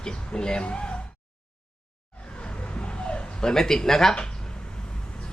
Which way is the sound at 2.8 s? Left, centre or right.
Left.